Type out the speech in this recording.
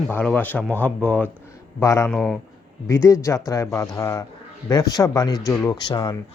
ভালোবাসা মহাব্বত বাড়ানো, বিদেশ যাত্রায় বাধা, ব্যবসা বাণিজ্য লোকসান,